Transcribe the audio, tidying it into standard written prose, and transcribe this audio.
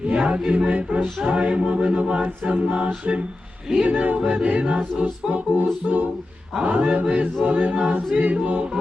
Як і ми прощаємо винуватцям нашим, і не введи нас у спокусу, але визволи нас від лукавого.